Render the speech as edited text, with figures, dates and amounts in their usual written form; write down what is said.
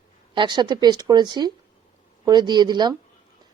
একসাথে পেস্ট করেছি, করে দিয়ে দিলাম।